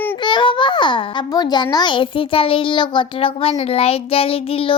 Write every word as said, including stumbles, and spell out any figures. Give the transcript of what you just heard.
রে বাবা। তারপর জানো এসি চালিয়ে দিল, কত রকমের লাইট জ্বালিয়ে দিল।